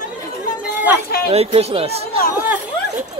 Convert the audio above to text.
Merry Christmas。